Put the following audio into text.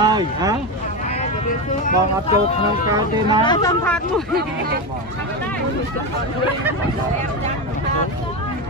ហើយហ៎បងអត់ចូលក្នុងកែទេណា សុំថតមួយ។